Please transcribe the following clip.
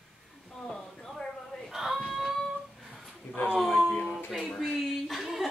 Oh, come here, baby. Oh. He doesn't like being on camera. Baby.